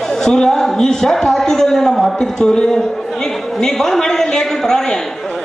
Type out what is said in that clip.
ಸೂರ್ಯ, ಈ ಶರ್ಟ್ ಹಾಕಿದಲ್ಲಿ ನಮ್ಮ ಹೊಟ್ಟಿಗೆ ಚೂರಿ. ನೀ ಬಂದ್ ಮಾಡಿದಲ್ಲಿ ಲೇಟ್ ಪರಾರಿ.